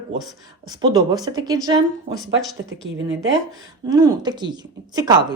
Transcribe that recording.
Сподобався такий джем. Ось, бачите, такий він іде. Ну, такий цікавий.